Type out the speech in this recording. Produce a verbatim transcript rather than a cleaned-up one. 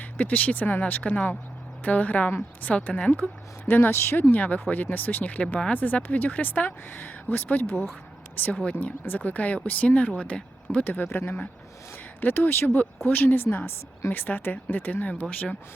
Підпишіться на наш канал Телеграм Салтаненко, де у нас щодня виходять насущні хліба за заповіддю Христа. Господь Бог сьогодні закликає усі народи бути вибраними для того, щоб кожен із нас міг стати дитиною Божою.